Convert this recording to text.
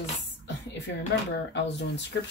If you remember, I was doing scripture.